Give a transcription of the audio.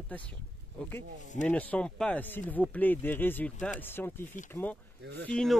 Ok? Mais ne sont pas, s'il vous plaît, des résultats scientifiquement finaux.